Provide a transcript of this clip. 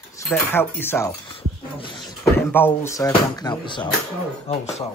It's a bit of help yourself. Put it in bowls so everyone can help themselves. Oh, salt.